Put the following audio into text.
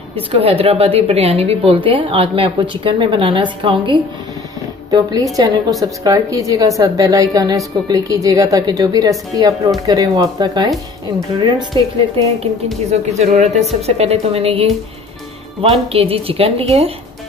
इसको हैदराबादी बिरयानी भी बोलते हैं। आज मैं आपको चिकन में बनाना सिखाऊंगी, तो प्लीज़ चैनल को सब्सक्राइब कीजिएगा, साथ बेल आइकन है इसको क्लिक कीजिएगा ताकि जो भी रेसिपी अपलोड करें वो आप तक आए। इंग्रेडिएंट्स देख लेते हैं किन किन चीज़ों की ज़रूरत है। सबसे पहले तो मैंने ये 1 kg chicken लिया है।